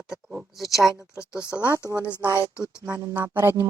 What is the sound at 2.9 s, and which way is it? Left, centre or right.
Speech, right.